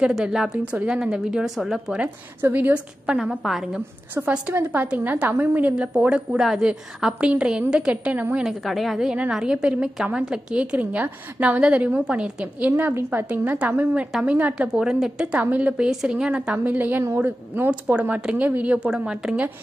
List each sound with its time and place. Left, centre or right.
0.0 s a woman's voice: centre
2.5 s speech: right
3.1 s a woman's voice: centre
4.9 s speech: right
5.8 s a woman's voice: centre
8.5 s a woman's voice: centre
9.3 s a woman's voice: centre
12.7 s speech: right
14.7 s a woman's voice: centre
15.5 s speech: centre
15.9 s a woman's voice: centre